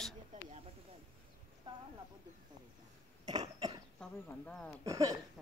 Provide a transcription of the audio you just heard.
सबैभन्दा।